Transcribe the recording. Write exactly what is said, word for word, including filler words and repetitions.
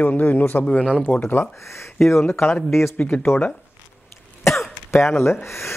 வந்து இன்னொரு சப்பு வேணாலும் போட்டுக்கலாம். இது வந்து கலர் டிஎஸ்பி கிட்டோட பேனலு.